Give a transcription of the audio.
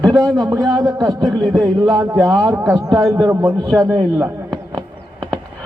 ದಿನ ನಮಗೆ ಆದ ಕಷ್ಟಗಳಿದೆ, ಇಲ್ಲ ಅಂತ ಯಾರು ಕಷ್ಟ ಇಲ್ದಿರೋ ಮನುಷ್ಯನೇ ಇಲ್ಲ.